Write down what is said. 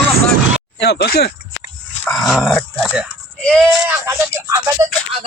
એ ભક. હા, એ આગળ. આગળ.